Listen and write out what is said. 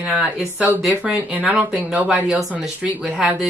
It's so different, and I don't think nobody else on the street would have this.